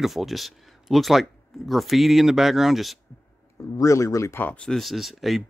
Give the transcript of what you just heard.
Beautiful. Just looks like graffiti in the background. Just really, really pops. This is a